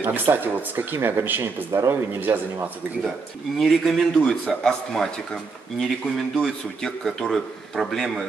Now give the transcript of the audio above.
А, кстати, вот с какими ограничениями по здоровью нельзя заниматься гудзирю? Да. Не рекомендуется астматикам, не рекомендуется у тех, которые проблемы